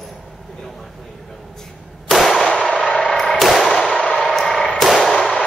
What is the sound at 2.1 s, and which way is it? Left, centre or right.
Gunshot, centre.